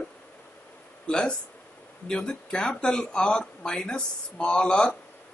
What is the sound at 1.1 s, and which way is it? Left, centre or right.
A man's voice, centre.